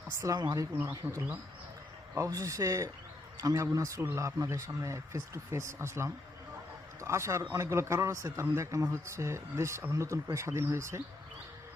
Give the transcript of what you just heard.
আসসালামু আলাইকুম রহমতুল্লাহ। অবশেষে আমি আবু নাসরুল্লাহ আপনাদের সামনে face to face আসলাম। তো আসার অনেকগুলো কারণ আছে, তার মধ্যে এক নম্বর হচ্ছে দেশ আবার নতুন করে স্বাধীন হয়েছে।